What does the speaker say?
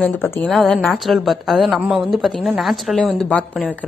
வந்து பார்த்தீங்கன்னா அதாவது நேச்சுரல் பாத், அதாவது நம்ம வந்து பார்த்தீங்கன்னா நேச்சுரலே வந்து பாத் பண்ணி வைக்கிறது.